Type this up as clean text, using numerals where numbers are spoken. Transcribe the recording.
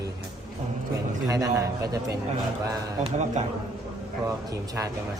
ครับเป็นค่ายทหารก็จะเป็นแบบว่า กองทัพอากาศ พวกทีมชาติก็มา